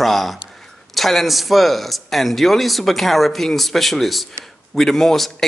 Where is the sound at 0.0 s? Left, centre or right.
Centre.